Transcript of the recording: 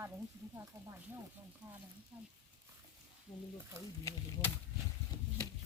เดี๋ยวให้กินข้าวกับบ้านเฮาบ้านข้าบ้านข้า มันรถเขาอีดีเลยทุกคน